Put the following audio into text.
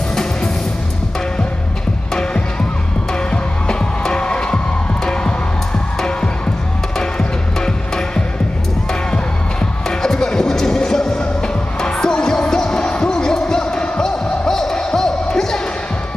Everybody put your hands up. Go Yonda, go Yonda, ho, ho, ho, 가자!